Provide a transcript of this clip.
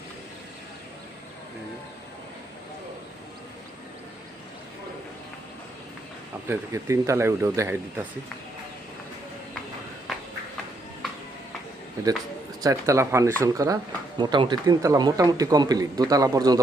আপনাদেরকে তিনতলায় উঠেও দেখাই দিতেছি। এটা চারতলা ফাউন্ডেশন করা, মোটামুটি তিনতলা মোটামুটি কমপ্লিট, দোতলা পর্যন্ত।